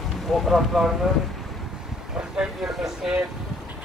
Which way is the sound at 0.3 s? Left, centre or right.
Centre.